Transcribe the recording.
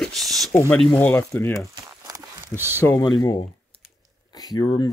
So many more left in here. There's so many more. Kyurem